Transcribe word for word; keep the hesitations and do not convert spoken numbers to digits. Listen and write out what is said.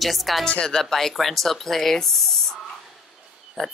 Just got to the bike rental place. Let's